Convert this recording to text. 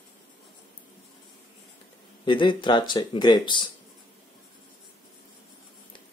இது திராட்சை, கிரேப்ஸ்.